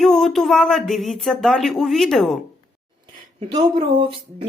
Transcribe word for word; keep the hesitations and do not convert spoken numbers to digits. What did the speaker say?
Його готувала, дивіться далі у відео. Доброго дня!